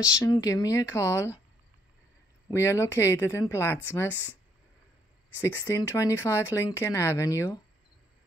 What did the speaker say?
Give me a call. We are located in Plattsmouth, 1625 Lincoln Avenue.